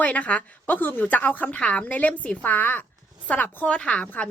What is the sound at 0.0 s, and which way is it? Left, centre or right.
Speech, left.